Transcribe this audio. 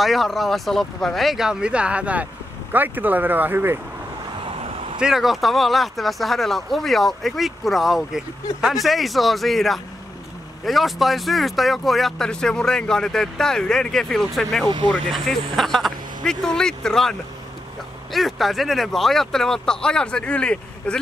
Ihan rauhassa loppupäivä, eikä ole mitään hätää. Kaikki tulee menemään hyvin. Siinä kohtaa mä oon lähtemässä, hänellä on ovi, eiku ikkuna auki. Hän seisoo siinä. Ja jostain syystä joku on jättänyt siihen mun renkaan eteen täyden Gefiluksen mehupurkin. Siis vittu litran! Ja yhtään sen enempää ajattelematta ajan sen yli. Ja se